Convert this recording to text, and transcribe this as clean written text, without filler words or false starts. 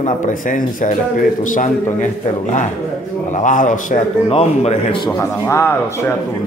Una presencia del Espíritu Santo en este lugar. Alabado sea tu nombre, Jesús. Alabado sea tu